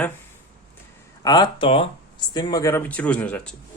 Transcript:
A to z tym mogę robić różne rzeczy.